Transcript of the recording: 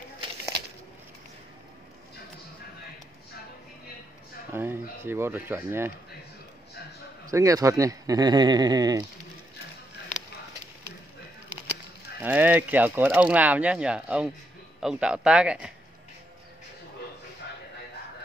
Đấy, xi bốt được chuẩn nha. Rất nghệ thuật nha. Đấy, kiểu cột ông làm nhé nhỉ, ông tạo tác ấy.